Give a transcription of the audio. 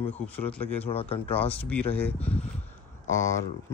में खूबसूरत लगे, थोड़ा कंट्रास्ट भी रहे। और।